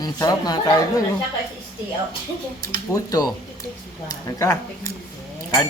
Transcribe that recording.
Ang sarap, mga ka-idol, oh. Puto. Teka. Kain.